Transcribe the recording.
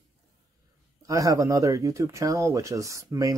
I have another YouTube channel which is mainly